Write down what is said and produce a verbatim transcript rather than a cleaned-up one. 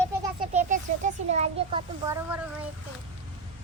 পেঁপে গাছে পেঁপে ছোট ছিল, আজকে কত বড় বড় হয়েছে।